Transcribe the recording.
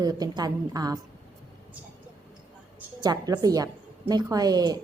เป็นการ จัดระเบียบไม่ค่อย